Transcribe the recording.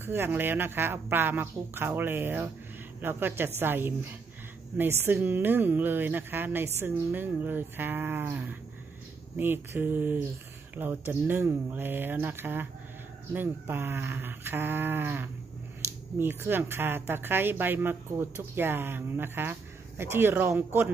เครื่องแล้วนะคะ เอาปลามาคลุกเคล้าแล้ว เราก็จะใส่ ในซึ้งนึ่งเลยนะคะ ในซึ้งนึ่งเลยค่ะ นี่คือเราจะนึ่งแล้วนะคะ นึ่งปลาค่ะ มีเครื่องข่าตะไคร้ใบมะกรูดทุกอย่างนะคะที่รองก้น